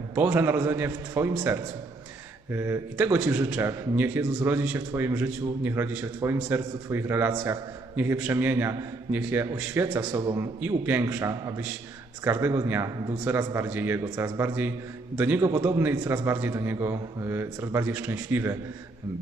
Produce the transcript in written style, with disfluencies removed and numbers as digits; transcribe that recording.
Boże Narodzenie w Twoim sercu. I tego Ci życzę. Niech Jezus rodzi się w Twoim życiu, niech rodzi się w Twoim sercu, w Twoich relacjach, niech je przemienia, niech je oświeca sobą i upiększa, abyś z każdego dnia był coraz bardziej Jego, coraz bardziej do Niego podobny i coraz bardziej do Niego, coraz bardziej szczęśliwy.